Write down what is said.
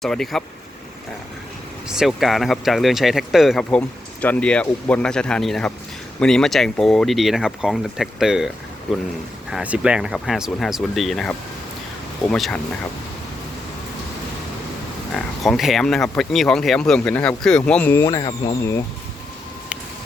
สวัสดีครับ เซลกานะครับจากเรืองชัยแท็กเตอร์ครับผมจอห์นเดียร์อุบลราชธานีนะครับวันนี้มาแจ้งโปรดีๆนะครับของแท็กเตอร์รุ่น50แรงนะครับ 5050D นะครับ โปรโมชั่นนะครับ ของแถมนะครับมีของแถมเพิ่มขึ้นนะครับ คือหัวหมูนะครับ หัวหมู